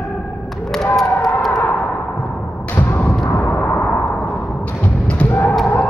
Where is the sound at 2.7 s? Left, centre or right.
Left.